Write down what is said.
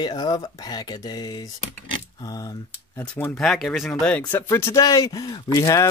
Of Packadaze. That's one pack every single day, except for today. We have